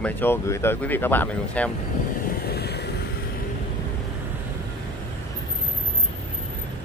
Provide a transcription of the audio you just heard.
Metro gửi tới quý vị các bạn mình cùng xem.